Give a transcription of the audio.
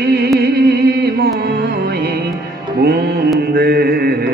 मोहि बूंद।